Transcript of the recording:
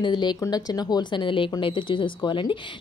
అనేది లేకుండా, చిన్న హోల్స్ అనేది లేకుండా అయితే చూసేసుకోవాలండి.